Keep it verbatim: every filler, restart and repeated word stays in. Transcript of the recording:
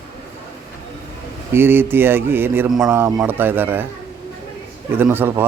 ಈ ರೀತಿಯಾಗಿ ನಿರ್ಮಾಣ ಮಾಡ್ತಾ ಇದ್ದಾರೆ. ಇದನ್ನು ಸ್ವಲ್ಪ.